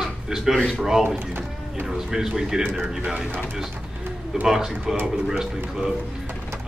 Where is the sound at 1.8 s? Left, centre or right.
Centre.